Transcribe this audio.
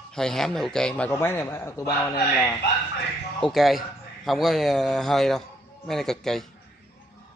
Hơi hám thì ok, mà con máy này tôi bao anh em là ok, không có hơi đâu, máy này cực kỳ.